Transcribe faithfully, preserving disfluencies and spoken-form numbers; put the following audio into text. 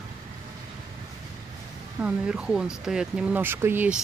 А наверху он стоит, немножко есть.